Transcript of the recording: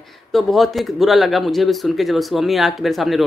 तो बहुत ही बुरा लगा मुझे भी सुन के जब उसकी मम्मी आके मेरे सामने।